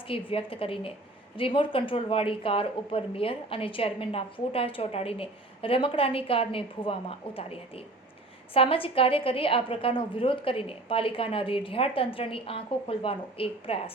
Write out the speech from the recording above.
વ્યક્ત કરીને remote કંટ્રોલવાળી car ઉપર મેયર અને ચેરમેનના ફોટા ચોંટાડીને રમકડાની કારને ભૂવામાં ઉતારી હતી. સામાજિક કાર્ય કરી આ પ્રકારનો વિરોધ કરીને પાલિકાના રેઢિયાળ તંત્રની આંખો ખોલવાનો એક પ્રયાસ.